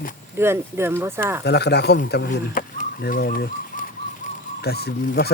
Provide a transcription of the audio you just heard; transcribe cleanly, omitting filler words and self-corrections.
เดือนบ่ทราบ กรกฎาคมจำบ่ผิดได้เว้าอยู่ ก็สิลักษ